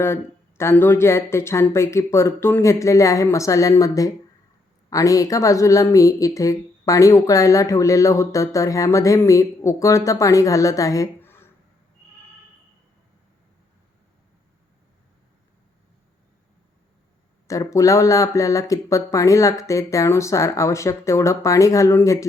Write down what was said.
तांदूळ जे आहेत ते छानपैकी परतून घेतलेले आहे मसाल्यांमध्ये. आणि एका बाजूला मी इथे पाणी उकळायला ठेवलेलं होतं, तर ह्यामध्ये मी उकळतं पाणी घालत आहे. तर पुलावला आपल्याला कितपत पाणी लागते त्यानुसार आवश्यक तेवढं पाणी घालून घेतलं.